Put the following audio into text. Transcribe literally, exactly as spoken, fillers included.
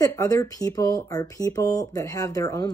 That other people are people that have their own